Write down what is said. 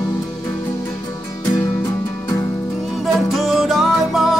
Đến từ đại.